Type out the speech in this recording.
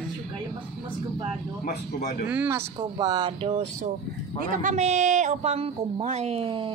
Sugar, yung mascobado. Mascobado. Mascobado. So, dito kami upang kumain.